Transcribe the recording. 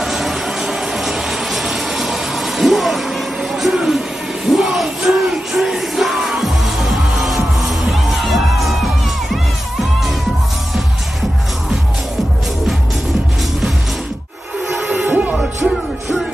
1, 2, 1, 2, 3, go! 1, 2, 3.